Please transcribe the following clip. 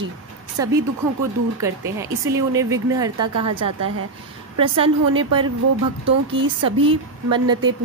सभी दुखों को दूर करते हैं, इसलिए उन्हें विघ्नहर्ता कहा जाता है। प्रसन्न होने पर वो भक्तों की सभी मन्नतें।